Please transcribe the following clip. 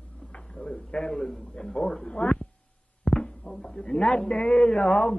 Well, there's cattle and horses. In that day, the hogs.